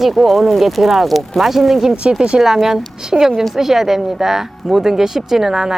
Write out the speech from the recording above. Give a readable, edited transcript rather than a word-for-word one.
어는 게 덜하고 맛있는 김치 드시려면 신경 좀 쓰셔야 됩니다. 모든 게 쉽지는 않아요.